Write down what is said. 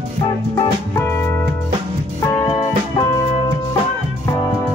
(no speech)